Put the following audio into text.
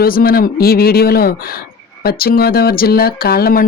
ఈరోజు మనం ఈ వీడియోలో పశ్చిమ గోదావరి జిల్లా కాళ్ళ.